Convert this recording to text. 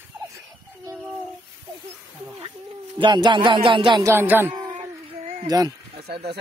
ଯାନ୍, ଯାନ୍, ଯାନ୍।